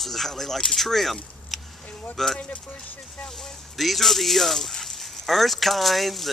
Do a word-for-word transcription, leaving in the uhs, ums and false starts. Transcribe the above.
Is how they like to trim. And what But kind of bush is that one? These are the uh, Earthkind, the